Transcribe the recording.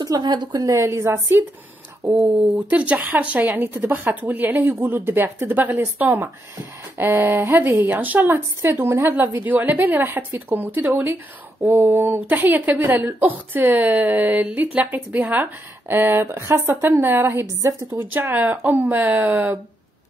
تطلق هذوك les acides وترجع حرشه، يعني تدبخها تولي عليه يقولوا الدباغ، تدبغ l'estomac. هذه هي. ان شاء الله تستفادوا من هذا الفيديو، على بالي راح تفيدكم وتدعوا لي. وتحية كبيرة للأخت اللي تلاقيت بها، خاصة راهي بزاف تتوجع، ام.